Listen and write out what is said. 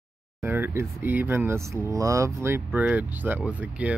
There is even this lovely bridge that was a gift.